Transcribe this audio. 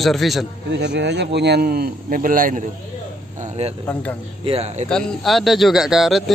Servisan. Itu servisannya punya mebel lain itu. Nah, lihat tuh. Renggang. Iya, itu. Kan ada juga karet.